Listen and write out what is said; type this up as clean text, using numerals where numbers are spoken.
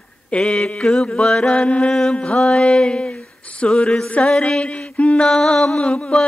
एक बरन भय सुरसरी नाम।